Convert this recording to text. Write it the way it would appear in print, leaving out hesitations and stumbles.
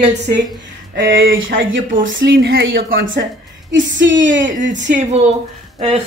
से शायद ये पोर्सलिन है या कौन सा, इसी से वो।